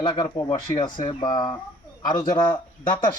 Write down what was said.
এলাকার প্রবাসী আছে বা আরও যারা দাতা।